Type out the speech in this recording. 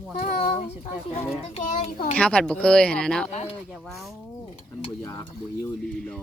โอ้ยสุดยอด เฮาผัดบ่เคยหั้นนะเนาะ เอออย่าเว้า มันบ่อยากบ่หิวลีหลอ